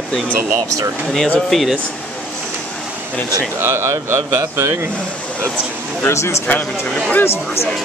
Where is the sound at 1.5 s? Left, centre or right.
Centre.